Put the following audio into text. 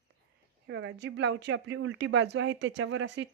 हे बघा, जी ब्लाऊजची आपली उलटी बाजू आहे त्याच्यावर अशी.